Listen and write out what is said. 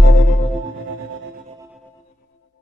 (no speech)